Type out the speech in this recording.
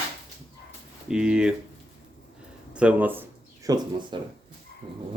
І це у нас. Що це у нас, Сара?